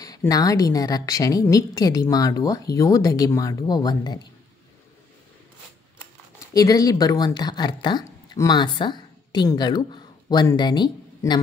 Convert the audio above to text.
ನಾಡಿನ ರಕ್ಷಣೆ ನಿತ್ಯದಿ ಮಾಡುವ ಯೋಧಗೆ ಮಾಡುವ ವಂದನೆ. ಇದರಲ್ಲಿ ಬರುವಂತಹ ಅರ್ಥ ಮಾಸ, ತಿಂಗಳು, ವಂದನೆ.